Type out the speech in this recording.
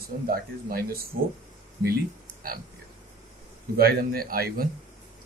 That is -4 milli ampere. तो guys हमने I1